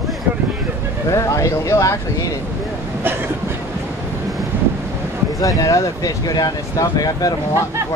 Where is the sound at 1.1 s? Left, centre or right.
Left.